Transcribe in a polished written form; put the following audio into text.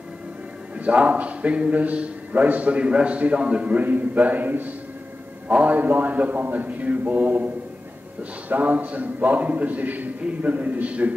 His arched fingers gracefully rested on the green baize, eye lined up on the cue ball, the stance and body position evenly distributed.